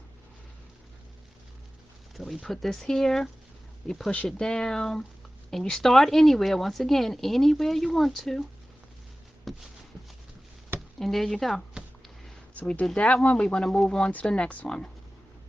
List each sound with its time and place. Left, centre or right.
2.1 s speech: centre
9.4 s a sound: centre
11.0 s speech: centre
12.5 s speech: left